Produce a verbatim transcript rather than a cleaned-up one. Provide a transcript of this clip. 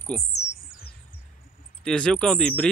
Teseu Cão de Brito.